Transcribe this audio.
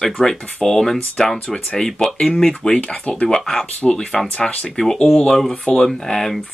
A great performance down to a T, but in midweek I thought they were absolutely fantastic. They were all over Fulham.